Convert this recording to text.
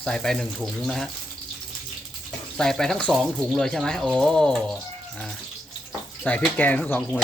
ใส่ไปหนึ่งถุงนะฮะ ใส่ไปทั้งสองถุงเลยใช่ไหมโอ้ ใส่พริกแกงทั้งสองถุงเลย